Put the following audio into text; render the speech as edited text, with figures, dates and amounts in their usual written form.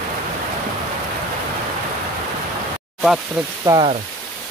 Patrick Star.